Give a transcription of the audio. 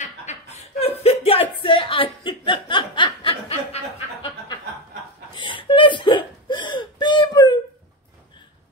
I forgot say I. Listen, people.